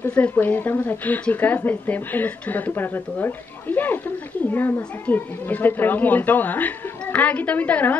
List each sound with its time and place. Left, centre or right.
0.0 s a woman's voice: centre